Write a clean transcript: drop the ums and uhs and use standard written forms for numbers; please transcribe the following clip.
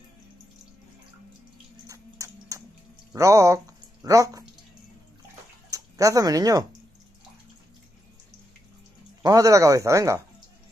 Rock, Rock. ¿Qué haces, mi niño? Bájate la cabeza, venga.